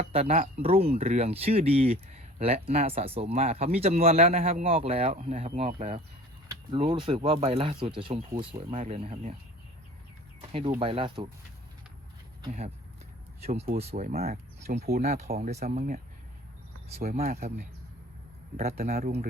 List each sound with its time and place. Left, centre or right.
0.0 s speech: centre
10.8 s speech: centre
12.4 s speech: centre
17.0 s speech: right